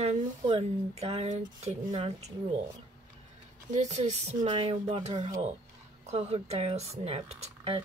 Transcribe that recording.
When lion did not roar. "This is my waterhole," Crocodile snapped at.